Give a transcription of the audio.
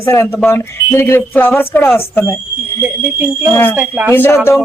Sir ఎంత బాగుంది. దీనికి ఫ్లవర్స్ కూడా వస్తున్నాయి. బేబీ పింక్ లో వస్తాయి ఫ్లవర్స్. ఇందులో.